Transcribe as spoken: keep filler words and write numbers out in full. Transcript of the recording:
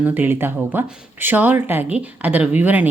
ತಿಳಿತಾ ಹೋಗುವ. ಶಾರ್ಟಾಗಿ ಅದರ ವಿವರಣೆ.